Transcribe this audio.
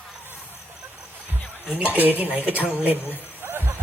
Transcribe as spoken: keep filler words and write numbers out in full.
มีลิเกที่ไหนก็ช่างเล่นนะ